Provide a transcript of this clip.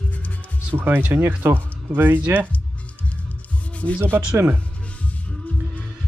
Słuchajcie, niech to wejdzie i zobaczymy.